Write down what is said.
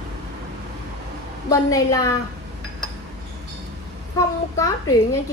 Bình này là không có truyện nha chị.